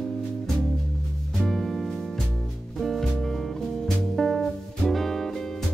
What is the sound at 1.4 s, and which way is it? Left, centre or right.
Music, centre.